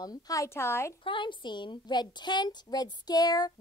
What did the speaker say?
High Tide, Crime Scene, Red Tent, Red Scare,